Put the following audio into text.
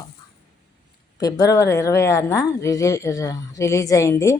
ఫిబ్రవరి 26న release అయింది.